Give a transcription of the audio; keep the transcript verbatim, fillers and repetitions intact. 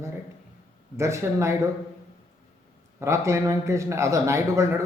ದರ್ಶನ್ ನಾಯ್ಡು, ರಾಕ್ಲೈನ್ ವೆಂಕಟೇಶ್, ಅದು ನಾಯ್ಡುಗಳ ನಡುವೆ.